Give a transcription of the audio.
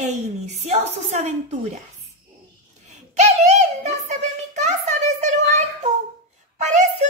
E inició sus aventuras. ¡Qué linda se ve mi casa desde lo alto! Parece